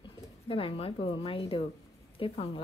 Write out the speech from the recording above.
Các bạn mới vừa may được cái phần.